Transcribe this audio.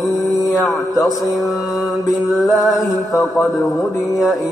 يعتصم بالله فقد هدي.